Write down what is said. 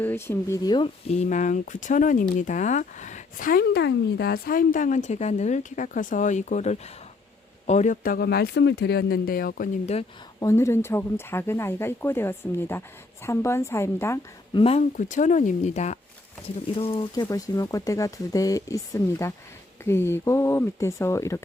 신비리움 29,000원입니다. 사임당입니다. 사임당은 제가 늘 키가 커서 이거를 어렵다고 말씀을 드렸는데요. 꽃님들 오늘은 조금 작은 아이가 입고되었습니다. 3번 사임당 19,000원입니다. 지금 이렇게 보시면 꽃대가 두 대 있습니다. 그리고 밑에서 이렇게.